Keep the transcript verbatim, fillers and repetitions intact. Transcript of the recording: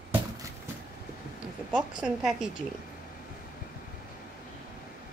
With a box and packaging.